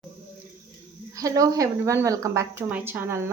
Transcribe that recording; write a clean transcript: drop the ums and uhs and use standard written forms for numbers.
Hello everyone, welcome back to my channel.